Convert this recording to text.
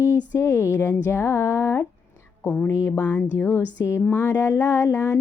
છે રંજાડ. કોણે બાંધ્યો છે મારા લાલાને?